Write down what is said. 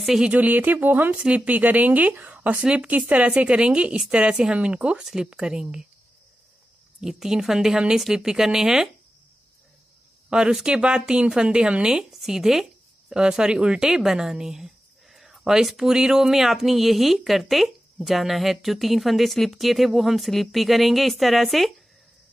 ऐसे ही जो लिए थे वो हम स्लिप भी करेंगे। और स्लिप किस तरह से करेंगे, इस तरह से हम इनको स्लिप करेंगे। ये 3 फंदे हमने स्लिप भी करने हैं और उसके बाद 3 फंदे हमने सीधे उल्टे बनाने हैं। और इस पूरी रो में आपने यही करते जाना है। जो 3 फंदे स्लिप किए थे वो हम स्लिप भी करेंगे इस तरह से।